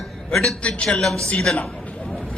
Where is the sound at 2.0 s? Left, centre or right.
Centre.